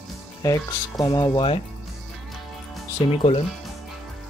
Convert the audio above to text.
X comma y semicolon.